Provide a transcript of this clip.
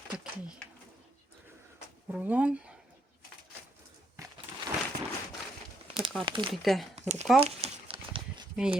Такий рулон. Така тут йде рукав. Ми її